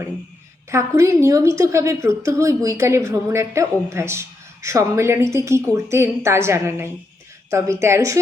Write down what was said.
ঠাকুরের নিয়মিতভাবে প্রত্যহই বৈকালে ভ্রমণ একটা অভ্যাস। সম্মেলনীতে কি করতেন তা জানা নাই। তবে 1300।